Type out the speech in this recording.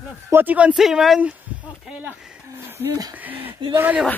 What you can say, man? Okay lang. Di na maliwa.